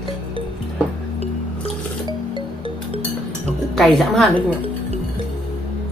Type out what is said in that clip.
Nó cũng cay dã man đấy các bạn.